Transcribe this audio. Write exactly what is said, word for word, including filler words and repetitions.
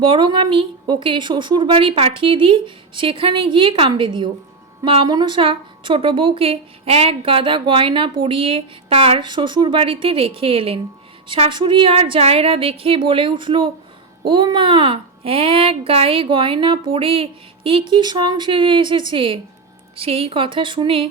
বরং আমি ওকে শ্বশুর বাড়ি পাঠিয়ে দিই, সেখানে গিয়ে কামড়ে দিও। মা মনসা ছোট বউকে এক গাদা গয়না পরিয়ে তার শ্বশুর বাড়িতে রেখে এলেন। শাশুড়ি আর জায়েরা দেখে বলে উঠল, ও মা, এক গায়ে গয়না পরে এ কি সং সেজে এসেছে। সেই কথা শুনে।